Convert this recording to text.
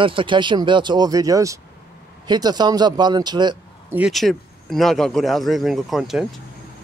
Notification bell to all videos. Hit the thumbs up button to let YouTube know I got good algorithm and good content.